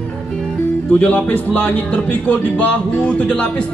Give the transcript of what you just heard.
Tujuh lapis langit terpikul di bahu, tujuh lapis.